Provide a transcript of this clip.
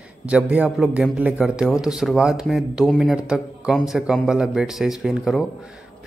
जब भी आप लोग गेम प्ले करते हो तो शुरुआत में 2 मिनट तक कम से कम वाला बेट से स्पिन करो।